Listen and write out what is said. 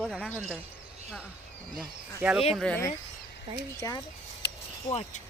જણા છો ને તમે? હા. પેલો કોણ રહે? 3, 4, 5.